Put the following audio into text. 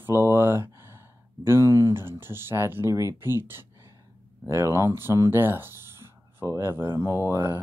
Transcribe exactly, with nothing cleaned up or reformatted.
Floor, doomed to sadly repeat their lonesome deaths forevermore.